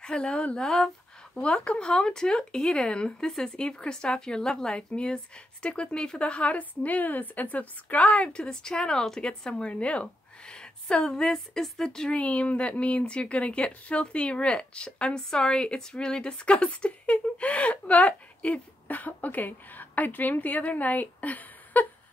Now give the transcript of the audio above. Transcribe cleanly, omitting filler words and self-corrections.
Hello, love. Welcome home to Eden. This is Eve Christoph, your love life muse. Stick with me for the hottest news and subscribe to this channel to get somewhere new. So this is the dream that means you're going to get filthy rich. I'm sorry, it's really disgusting. But if, okay, I dreamed the other night.